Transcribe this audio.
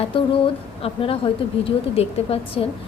এত রোদ আপনারা হয়তো ভিডিওতে দেখতে পাচ্ছেন।